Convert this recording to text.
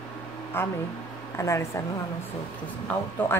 Amén. Analizarnos a nosotros.